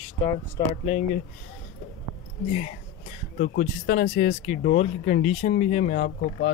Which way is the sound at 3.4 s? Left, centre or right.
Left.